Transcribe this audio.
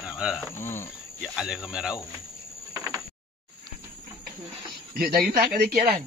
Nah, mana? Ya, ada kamera, oh. Ya, jangan nak dikit lah.